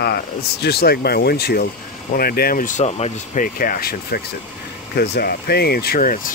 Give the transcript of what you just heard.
It's just like my windshield. When I damage something, I just pay cash and fix it. Because paying insurance